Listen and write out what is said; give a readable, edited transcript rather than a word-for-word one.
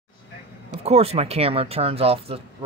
Of course my camera turns off the